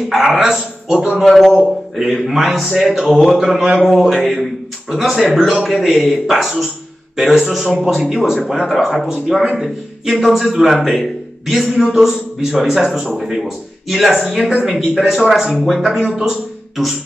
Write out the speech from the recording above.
Agarras otro nuevo mindset o otro nuevo, pues no sé, bloque de pasos, pero estos son positivos, se ponen a trabajar positivamente. Y entonces durante 10 minutos visualizas tus objetivos. Y las siguientes 23 horas 50 minutos, tus